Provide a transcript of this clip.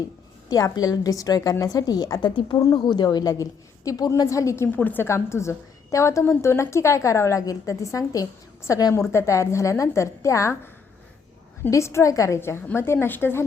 ती आपल्याला डिस्ट्रॉय करण्यासाठी आता ती पूर्ण होऊ द्यावी लागेल. ती पूर्ण झाली की पुढचं काम तुझं. तेव्हा तो म्हणतो, नक्की काय करावं लागेल? तर ती सांगते, सगळ्या मूर्त्या तयार झाल्यानंतर त्या डिस्ट्रॉय करायच्या, मग ते नष्ट झाले.